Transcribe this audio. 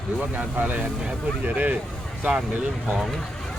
หรือว่างานพาแรงนะครับเพื่อที่จะได้สร้างในเรื่องของ